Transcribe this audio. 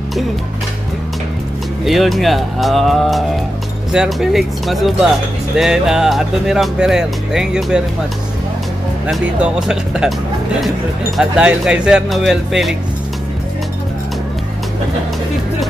Ayun nga, Sir Felix Masuba, then Atty. Ram Ferrer, thank you very much. Nandito ako sa Qatar. At dahil kay Sir Noel Felix.